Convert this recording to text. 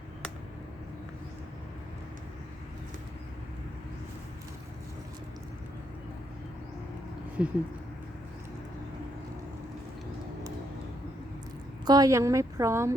ก็ยังไม่พร้อม